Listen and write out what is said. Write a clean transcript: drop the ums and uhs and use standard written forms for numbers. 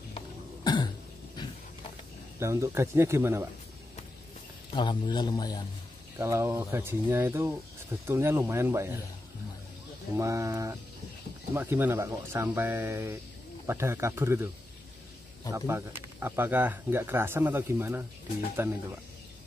Nah, untuk gajinya gimana, Pak? Alhamdulillah lumayan. Kalau gajinya itu sebetulnya lumayan, Pak, ya? Iya, lumayan. Cuma gimana, Pak, kok sampai pada kabur itu? Apakah nggak kerasan atau gimana di hutan itu, Pak?